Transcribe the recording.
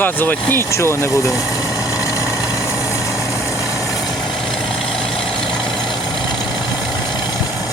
Показувати нічого не будемо.